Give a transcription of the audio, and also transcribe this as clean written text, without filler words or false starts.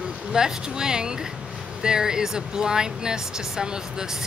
Left wing, there is a blindness to some of the